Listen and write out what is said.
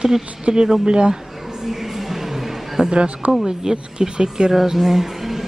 33 рубля. Подростковые, детские, всякие разные.